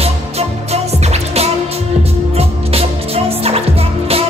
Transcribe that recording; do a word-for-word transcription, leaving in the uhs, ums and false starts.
Don't stop. Don't, don't stop.